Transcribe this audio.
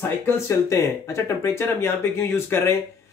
Cycles चलते हैं। अच्छा, टेम्परेचर हम यहाँ पे क्यों यूज कर रहे हैं?